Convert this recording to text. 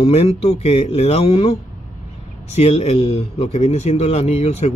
Momento que le da uno, si lo que viene siendo el anillo, el segundo.